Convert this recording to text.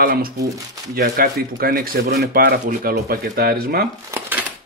Που για κάτι που κάνει 6 ευρώ είναι πάρα πολύ καλό πακετάρισμα.